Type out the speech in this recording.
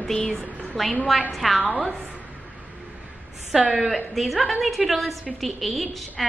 These plain white towels. So these were only $2.50 each.